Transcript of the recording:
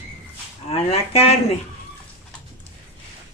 a la carne.